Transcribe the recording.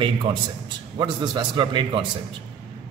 Plane concept. What is this vascular plane concept?